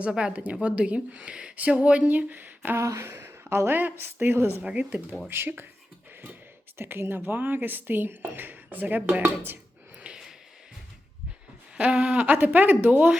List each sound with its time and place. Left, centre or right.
0.2 s speech: centre
2.7 s speech: right
3.7 s speech: right
4.6 s speech: right
5.3 s speech: right
6.7 s speech: right
10.0 s a sound: centre
11.8 s speech: centre